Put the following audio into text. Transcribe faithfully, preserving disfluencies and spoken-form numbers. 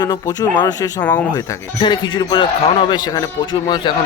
জন্য প্রচুর মানুষের সমাগম হয়ে থাকে। এখানে খিচুড়ি প্রসাদ খাওয়ানো হবে, সেখানে প্রচুর মানুষ এখন।